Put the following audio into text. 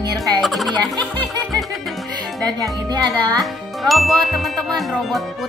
Kayak gini ya. Dan yang ini adalah robot teman-teman, robot.